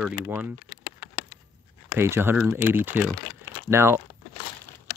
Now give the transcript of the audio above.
31, page 182. Now,